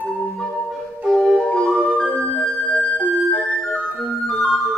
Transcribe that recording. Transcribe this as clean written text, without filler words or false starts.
(no speech)